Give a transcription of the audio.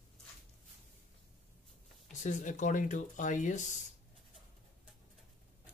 This is according to IS.